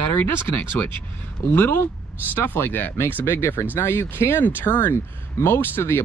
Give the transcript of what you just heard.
Battery disconnect switch. Little stuff like that makes a big difference. Now you can turn most of the